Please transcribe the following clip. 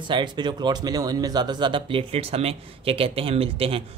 Sides पे जो clots मिले उनमें ज़्यादा से ज़्यादा प्लेटलेट्स हमें क्या कहते हैं मिलते हैं।